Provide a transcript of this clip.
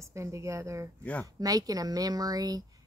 Spend together. Yeah. Making a memory.